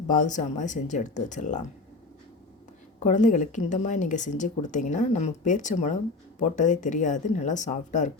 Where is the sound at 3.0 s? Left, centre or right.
Left.